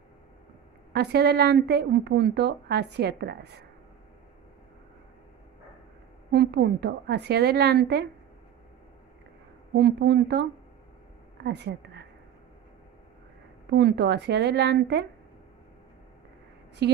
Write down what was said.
Hacia adelante, un punto hacia atrás. Un punto hacia adelante, un punto hacia atrás. Punto hacia adelante.